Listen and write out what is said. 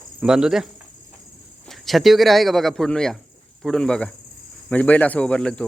बांधू द्या. छाती वगैरे आहे का बघा, पुढून या, पुढून बघा, म्हणजे बैल असं उभारलं तो.